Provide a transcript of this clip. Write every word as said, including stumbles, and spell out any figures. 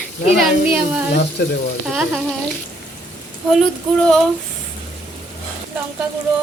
কি রান্নি আমার। লাস্টে দেবো আর কি। হ্যাঁ হ্যাঁ হ্যাঁ হলুদ গুঁড়ো, লঙ্কা গুঁড়ো।